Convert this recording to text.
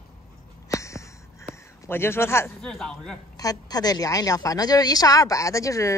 我就说他这是咋回事？他得量一量，反正就是一上200，他就是。